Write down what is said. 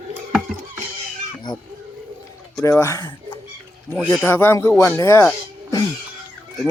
นะครับ ผู้ใดว่าหมูเศรษฐาฟาร์มคืออ้วนแท้